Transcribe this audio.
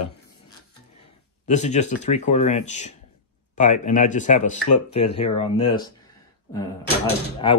This is just a 3/4 inch pipe, and I just have a slip fit here on this. I